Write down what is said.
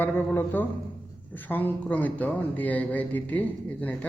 বাড়বে বলতো? সংক্রমিত DI by DT, এই জন্য এটা।